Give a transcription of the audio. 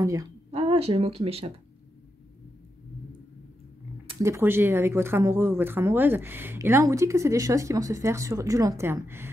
Dire? Ah, j'ai le mot qui m'échappe. Des projets avec votre amoureux ou votre amoureuse. Et là, on vous dit que c'est des choses qui vont se faire sur du long terme.